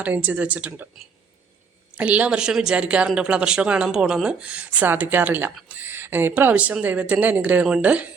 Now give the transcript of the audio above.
Arrange ചെയ്ത് വെച്ചിട്ടുണ്ട്. എല്ലാ വർഷവും വിചാരിക്കാറുണ്ട് ഫ്ലവർ ഷോ കാണാൻ പോകണമെന്ന്, സാധിക്കാറില്ല. ഇപ്രാവശ്യം ദൈവത്തിന്റെ അനുഗ്രഹം കൊണ്ട്.